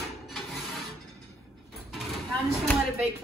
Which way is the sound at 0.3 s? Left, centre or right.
Centre.